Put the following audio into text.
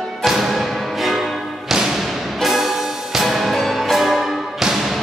(no speech)